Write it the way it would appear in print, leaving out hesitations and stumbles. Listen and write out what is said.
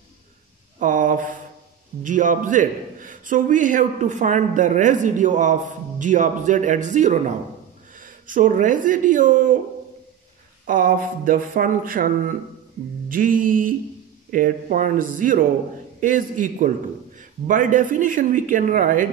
of g of z. So we have to find the residue of g of z at 0 now. So residue of the function g at point 0 is equal to, by definition we can write